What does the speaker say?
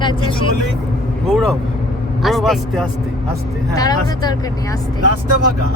কিছু হলেই গৌরব, গৌরব আস্তে আস্তে আস্তে, হ্যাঁ তাড়াহুড়োর দরকার নেই, আস্তে। রাস্তা ফাঁকা।